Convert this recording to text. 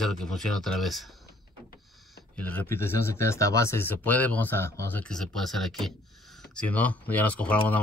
Que funcione otra vez. Y les repito, si no se queda esta base, si se puede, vamos a ver qué se puede hacer aquí. Si no, ya nos conformamos.